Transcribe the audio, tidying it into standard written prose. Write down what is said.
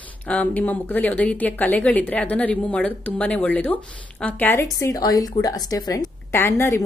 ನಿಮ್ಮ ಮುಖದಲ್ಲಿ ಯಾವುದೇ ರೀತಿಯ ಕಲೆಗಳಿದ್ರೆ ಅದನ್ನ ರಿಮೂವ್ ಮಾಡೋದು ತುಂಬಾನೇ ಒಳ್ಳೇದು. Carrot seed oil ಕೂಡ ಅಷ್ಟೇ ಫ್ರೆಂಡ್ಸ್, ಟ್ಯಾನ್ ನ ರಿಮೂವ್.